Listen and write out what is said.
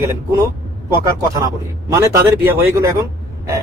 গেলেন কোনো প্রকার কথা না বলে। মানে তাদের বিয়ে হয়ে গেল এখন।